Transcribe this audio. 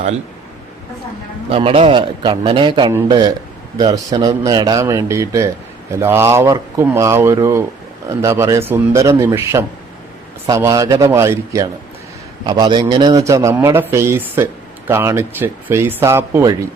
നമ്മുടെ കണ്ണനെ കണ്ട് ദർശനം നേടാൻ വേണ്ടിയിട്ട് എല്ലാവർക്കും ആ ഒരു എന്താ പറയുക സുന്ദര നിമിഷം സമാഗതമായിരിക്കുകയാണ്. അപ്പോൾ അതെങ്ങനെയാന്ന് വെച്ചാൽ നമ്മുടെ ഫേസ് കാണിച്ച് ഫേസ് ആപ്പ് വഴി.